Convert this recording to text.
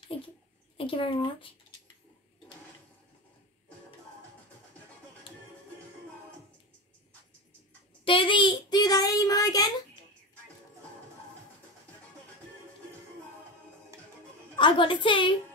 Thank you. Thank you very much. Do that emote again. I got it too.